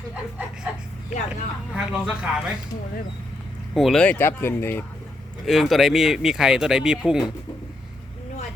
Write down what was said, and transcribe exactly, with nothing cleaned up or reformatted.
อยากเนาะ ฮักลองสักขาไหม หูเลยบ่ หูเลยจับขึ้นนี่อึ่งตัวใดมีมีไข่ตัวใดมีพุง มันนัว